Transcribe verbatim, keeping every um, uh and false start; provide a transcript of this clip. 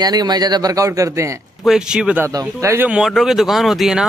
यानी कि मैं ज्यादा वर्कआउट करते हैं। आपको एक चीज बताता हूँ गाइस, जो मोटरों की दुकान होती है ना।